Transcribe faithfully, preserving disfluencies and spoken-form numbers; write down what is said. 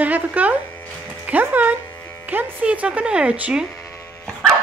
Have a go? Come on. Come see, it's not gonna hurt you.